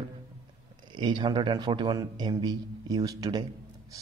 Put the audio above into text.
841 MB used today.